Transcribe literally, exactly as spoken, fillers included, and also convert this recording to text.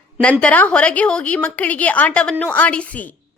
ನಂತರ ಹೊರಗೆ ಹೋಗಿ ಮಕ್ಕಳಿಗೆ ಆಟವನ್ನು ಆಡಿಸಿ.